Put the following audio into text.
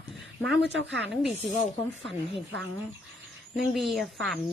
มามื้อเจ้าค่ะนางบีสิเว้าความฝันให้ฟัง นางบีอะฝัน